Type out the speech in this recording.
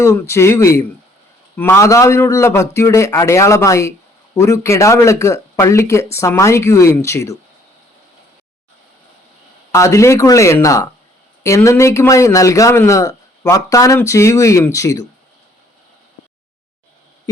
ചെയ്യുകയും മാതാവിനോടുള്ള ഭക്തിയുടെ അടയാളമായി ഒരു കെടാവിളക്ക് പള്ളിക്ക് സമ്മാനിക്കുകയും ചെയ്തു. അതിലേക്കുള്ള എണ്ണ എന്നേക്കുമായി നൽകാമെന്ന് വാഗ്ദാനം ചെയ്യുകയും ചെയ്തു.